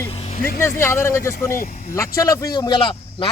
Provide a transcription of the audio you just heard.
వీక్నెస్ని ఆధారంగా చేసుకుని లక్షల ఫీజు ఇలా.